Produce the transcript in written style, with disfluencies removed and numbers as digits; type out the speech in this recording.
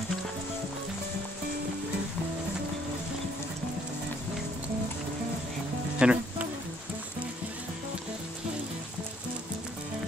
Henry.